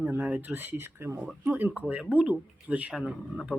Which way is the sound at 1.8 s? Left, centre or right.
Right.